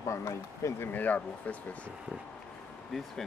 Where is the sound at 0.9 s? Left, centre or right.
Left.